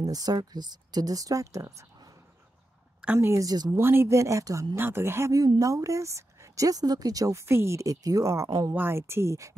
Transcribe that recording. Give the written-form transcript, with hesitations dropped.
The circus to distract us. I mean, it's just one event after another. Have you noticed? Just look at your feed if you are on YT.